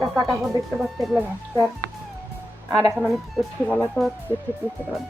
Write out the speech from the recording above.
কাঁচা কাপড় দেখতে পাচ্ছি, এগুলো ভাস্তার। আর এখন আমি কি করছি বলো তো, কি করছি।